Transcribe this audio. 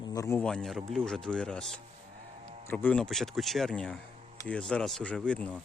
Нормування роблю вже другий раз. Робив на початку червня, і зараз вже видно.